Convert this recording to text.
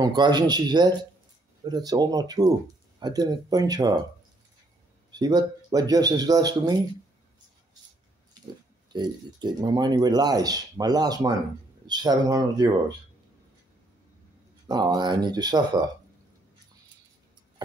Concussion, she said. But that's all not true. I didn't punch her. See what justice does to me? They take my money with lies. My last money, 700 euros. Now I need to suffer.